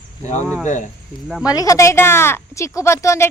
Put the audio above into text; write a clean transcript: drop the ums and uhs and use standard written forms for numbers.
ಯಾವ ನಿದ್ದೆ? ಇಲ್ಲ. ಮಲಿಕತ್ತ ಇದ್ದ ಚಿಕ್ಕು ಬತ್ತು ಒಂದೇ.